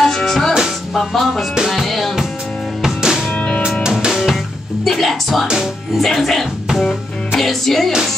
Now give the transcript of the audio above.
I should trust my mama's plan. The black swan, zam zam. Yes, yes.